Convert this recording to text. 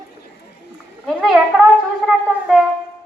నిన్ను ఎక్కడో చూసినట్టుందే.